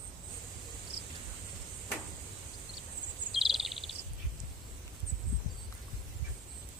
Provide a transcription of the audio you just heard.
(no speech)